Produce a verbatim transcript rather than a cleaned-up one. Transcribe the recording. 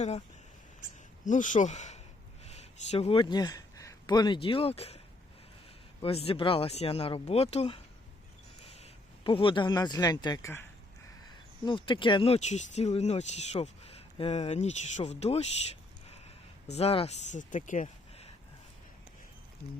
Ну що, сьогодні понеділок. Ось зібралась я на роботу. Погода в нас, гляньте, яка. Ну, таке ночі, цілу ніч йшов, е, ніч йшов дощ. Зараз таке.